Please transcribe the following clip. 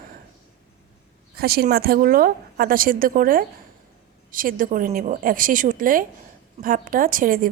খাসির মাথাগুলো আধা সেদ্ধ করে সেদ্ধ করে নিব। এক শীষ উঠলে ভাপটা ছেড়ে দিব।